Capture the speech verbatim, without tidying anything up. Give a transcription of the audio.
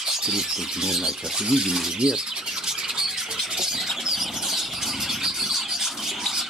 Три штуки. Не знаю, сейчас увидим или нет.